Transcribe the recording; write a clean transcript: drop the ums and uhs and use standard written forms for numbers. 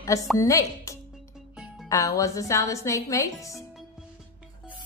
A snake. What's the sound a snake makes?